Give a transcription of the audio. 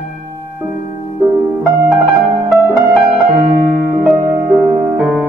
(no speech)